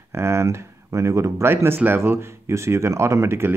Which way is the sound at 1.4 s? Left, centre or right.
Right.